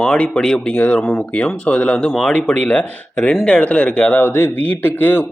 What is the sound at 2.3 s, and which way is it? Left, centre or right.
Speech, centre.